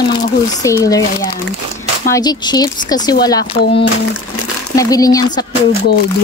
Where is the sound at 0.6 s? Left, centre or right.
Centre.